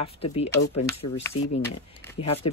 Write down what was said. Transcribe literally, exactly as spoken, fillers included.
To be open to receiving it. You have to